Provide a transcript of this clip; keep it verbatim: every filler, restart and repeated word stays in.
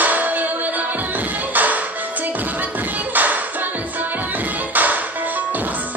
You would lie to me, take everything from inside of me. You're